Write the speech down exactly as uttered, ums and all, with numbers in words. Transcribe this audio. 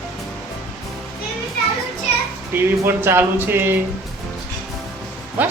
TV ચાલુ છે. TV પણ ચાલુ છે. બસ.